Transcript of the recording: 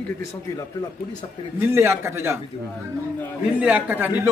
Il est descendu, il a appelé la police, après. Ɲiŋ ne ye a kata jaŋ. Ɲiŋ ne ye a kata, ɲiŋ.